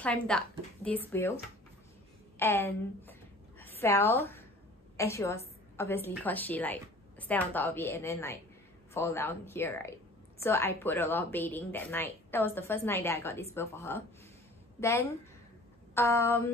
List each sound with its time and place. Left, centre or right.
0.0 s a woman's voice: centre
2.3 s a sound: centre
4.9 s a woman's voice: centre